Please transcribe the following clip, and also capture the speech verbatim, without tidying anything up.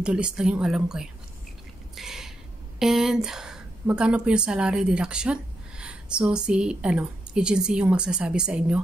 Middle East lang yung alam ko eh. And magkano po yung salary deduction? So, si ano, agency yung magsasabi sa inyo.